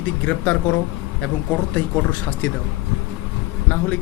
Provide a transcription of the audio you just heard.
গ্রেপ্তার করো এবং কঠোর থেকে কঠোর শাস্তি দাও, না হলে।